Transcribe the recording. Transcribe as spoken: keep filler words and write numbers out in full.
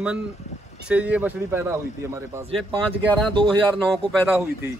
से ये बछड़ी पैदा हुई थी हमारे पास। ये पाँच ग्यारह दो हजार नौ को पैदा हुई थी।